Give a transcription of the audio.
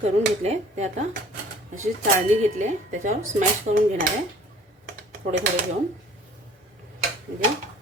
करून घेतले ते आता अशी चाळणी घेतली, त्याच्यावर स्मॅश करून घेणार आहे थोडे थोडे घेऊन, म्हणजे.